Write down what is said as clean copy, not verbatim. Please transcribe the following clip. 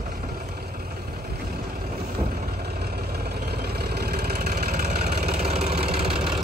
(no speech)